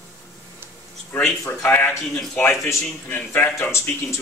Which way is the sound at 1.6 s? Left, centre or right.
Left.